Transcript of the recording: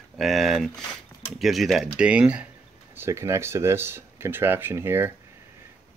And it gives you that ding. So it connects to this contraption here.